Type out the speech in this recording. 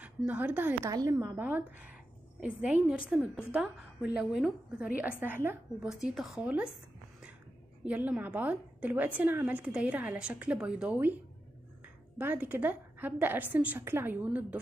النهاردة هنتعلم مع بعض إزاي نرسم الضفدع ونلونه بطريقة سهلة وبسيطة خالص. يلا مع بعض. دلوقتي أنا عملت دايرة على شكل بيضاوي، بعد كده هبدأ ارسم شكل عيون الضفدع.